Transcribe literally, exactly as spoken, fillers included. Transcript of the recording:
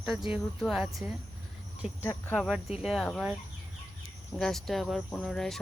যেহেতু আছে, ঠিকঠাক খাবার দিলে আবার গাছটা আবার পুনরায়।